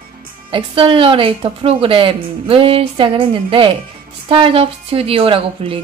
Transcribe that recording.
Accelerator 프로그램을 시작을 했는데 스타트업 스튜디오라고 불리는.